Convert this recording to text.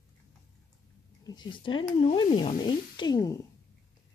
He says, don't annoy me, I'm eating.